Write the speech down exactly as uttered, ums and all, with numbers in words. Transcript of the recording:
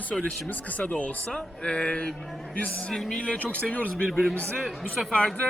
Söyleşimiz kısa da olsa. Ee, biz Hilmi ile çok seviyoruz birbirimizi. Bu sefer de